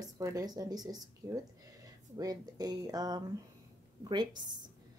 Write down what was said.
For this, and this is cute with a grapes.